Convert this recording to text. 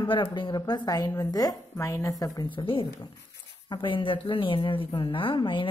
Number அப்படிங்கிறப்ப sign வந்து minus அப்படின்னு சொல்லி இருக்கும். அப்போ இந்த இடத்துல நீ என்ன எழுதிக்கணும்னா மைனஸ்.